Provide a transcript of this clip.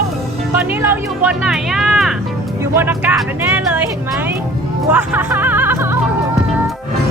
ตอนนี้เราอยู่บนไหนอะอยู่บนอากาศแน่ๆเลยเห็นไหม ว้าว